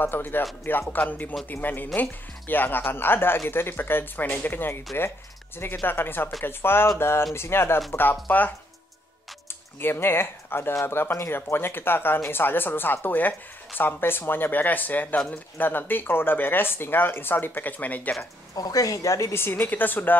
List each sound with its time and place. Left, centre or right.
0.0 s speech: left
5.9 s speech: left
9.8 s speech: left
18.5 s speech: left
19.3 s speech: left